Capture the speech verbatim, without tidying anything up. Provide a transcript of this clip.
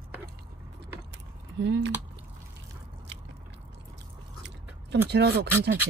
음. 좀 질어도 괜찮지?